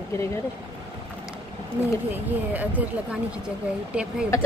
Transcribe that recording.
गिरेगा रे। नहीं, ये अदर लगाने की जगह है, टेप है। अच्छा।